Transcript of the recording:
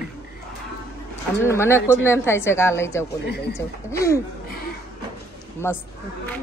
મને ખુદને એમ થાય છે કે આ લઈ જાઉં, ઓલી લઈ જાઉં. મસ્ત.